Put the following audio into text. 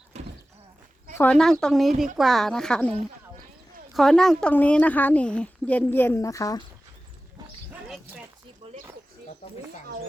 ขอนั่งตรงนี้ดีกว่านะคะนี่ ขอนั่งตรงนี้นะคะ นี่ เย็นๆนะคะ เราต้องไปสั่ง